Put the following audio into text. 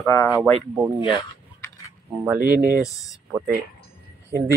White bone niya. Malinis, puti. Hindi.